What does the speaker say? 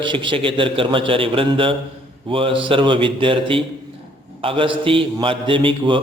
शिक्षकेतर कर्मचारी वृंद व सर्व विद्यार्थी, अगस्ती माध्यमिक व.